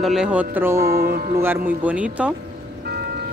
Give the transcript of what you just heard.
Otro lugar muy bonito.